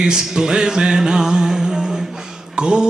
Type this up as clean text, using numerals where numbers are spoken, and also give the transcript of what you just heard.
Iz plemena.